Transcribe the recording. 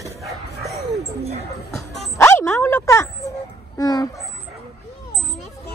Ay, mahulog ka.